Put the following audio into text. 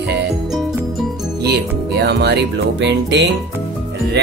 है। ये हो गया हमारी ब्लो पेंटिंग।